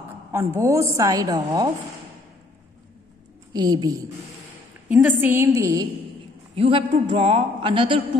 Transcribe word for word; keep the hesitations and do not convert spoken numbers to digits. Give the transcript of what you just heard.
On both side of A B. In the same way, you have to draw another two.